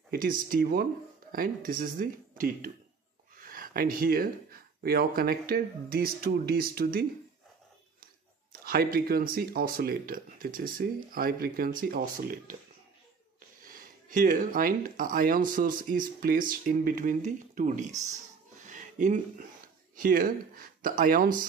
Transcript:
It is T1 and this is the T2. And here we have connected these two D's to the high frequency oscillator. This is the high frequency oscillator. Here, and ion source is placed in between the two D's. In here the ion